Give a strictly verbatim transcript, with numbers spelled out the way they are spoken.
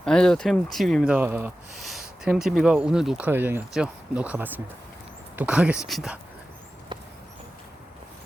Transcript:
아니죠, 템티비입니다. 템티비가 오늘 녹화 예정이었죠. 녹화 받습니다. 녹화하겠습니다.